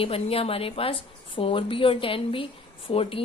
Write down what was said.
बन गया हमारे पास 4b और 10b, 14।